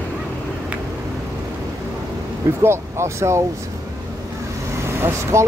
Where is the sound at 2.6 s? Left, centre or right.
Right.